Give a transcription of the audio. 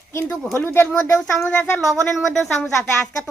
কিন্তু হলুদের মধ্যেও চামচ আছে, লবণের মধ্যেও চামচ আছে। আজকে।